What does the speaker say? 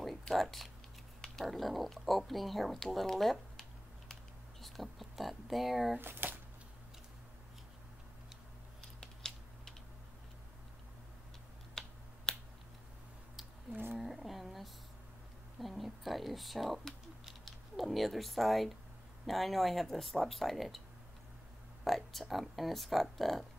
We've got our little opening here with the little lip. Just gonna put that there. Here, and this, then you've got your shell on the other side. Now I know I have this lopsided, but and it's got the